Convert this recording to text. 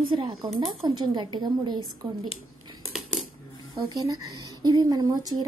రాకుండా కొంచెం గట్టిగా ముడేసుకోండి, ఓకేనా. ఇవి మనము చీర.